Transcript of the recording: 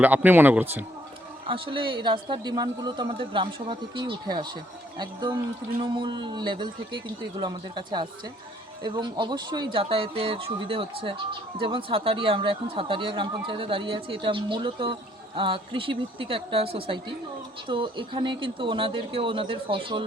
আপনি মনে করছেন? আসলে এই রাস্তার ডিমান্ডগুলো তো আমাদের গ্রামসভা থেকেই উঠে আসে, একদম তৃণমূল লেভেল থেকে কিন্তু এগুলো আমাদের কাছে আসছে। এবং অবশ্যই যাতায়াতের সুবিধে হচ্ছে। যেমন ছাতারিয়া, আমরা এখন ছাতারিয়া গ্রাম পঞ্চায়েতে দাঁড়িয়ে আছি, এটা মূলত কৃষিভিত্তিক একটা সোসাইটি। তো এখানে কিন্তু ওনাদেরকে ওনাদের ফসল।